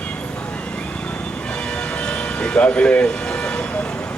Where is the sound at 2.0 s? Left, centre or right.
Centre.